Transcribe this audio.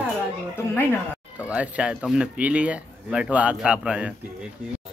तुम नहीं नाराज। तो भाई चाय तुमने पी ली है, बैठो आग ताप रहे हैं।